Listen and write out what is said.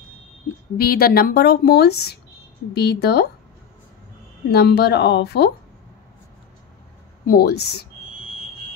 Be the number of moles, be the number of moles.